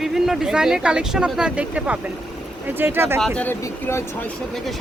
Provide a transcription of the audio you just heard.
বিভিন্ন ডিজাইনের কালেকশন আপনারা দেখতে পাবেন। এই যে এটা দেখেন, বাজারে বিক্রি হয় 600 থেকে।